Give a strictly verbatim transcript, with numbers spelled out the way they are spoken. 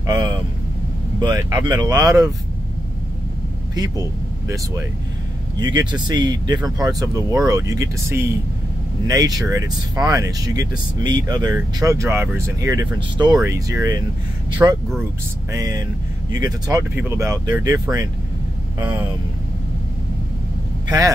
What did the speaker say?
Um, but I've met a lot of people this way. You get to see different parts of the world. You get to see nature at its finest. You get to meet other truck drivers and hear different stories. You're in truck groups and you get to talk to people about their different um, paths.